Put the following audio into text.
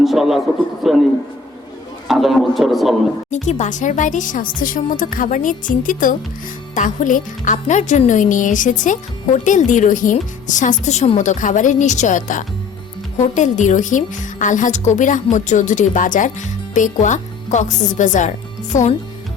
ইনশাআল্লাহ চতুর্থ শ্রেণী আগামী বছর চলবে। আপনি কি বাসার বাইরে স্বাস্থ্যসম্মত খাবার নিয়ে চিন্তিত? তাহলে আপনার জন্যই নিয়ে এসেছে হোটেল দি রহিম, স্বাস্থ্যসম্মত খাবারের নিশ্চয়তা। হোটেল দি রহিম, আলহাজ কবির আহমদ চৌধুরীর বাজার, পেকুয়া, কক্সবাজার। ফোন।